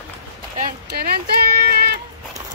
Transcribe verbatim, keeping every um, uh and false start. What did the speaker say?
Dun, dun, dun, dun.